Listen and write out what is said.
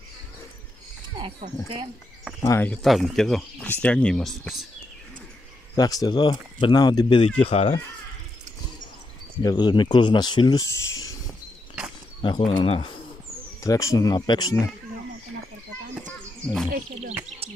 Ναι, κοκτέιλ. Α, γιορτάζουν και εδώ. Χριστιανοί είμαστε. Κοιτάξτε εδώ, περνάω την παιδική χαρά για τους μικρούς μας φίλους. Να έχουν να τρέξουν, να παίξουν. Έχει εδώ.